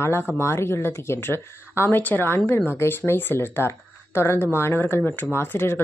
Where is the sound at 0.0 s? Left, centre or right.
Left.